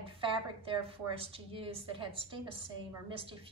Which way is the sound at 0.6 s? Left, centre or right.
Centre.